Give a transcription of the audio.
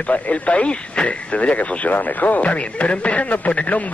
El país tendría que funcionar mejor. Está bien, pero empezando por el hombro.